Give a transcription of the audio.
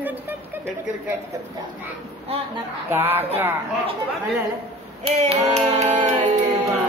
Cut कर, cut कर. काका. ए.